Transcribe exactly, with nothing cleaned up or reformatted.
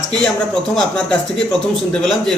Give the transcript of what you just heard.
আজকেই আমরা প্রথম আপনার কাছ থেকে প্রথম শুনতে পেলাম যে।